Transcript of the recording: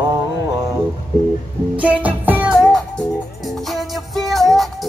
Can you feel it? Can you feel it?